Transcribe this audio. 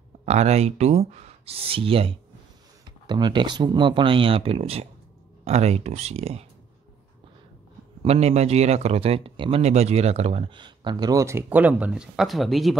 RI to CI. તમને ટેક્સ્ટબુકમાં પણ અહીંયા આપેલું છે RI two CI. બંને બાજુ એરા કરો તો એ બંને બાજુ એરા કરવાના, કારણ કે રો છે કોલમ બને છે. અથવા બીજી.